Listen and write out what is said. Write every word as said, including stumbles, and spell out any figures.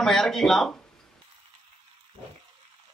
நம்ம இறக்கிக்கலாம்.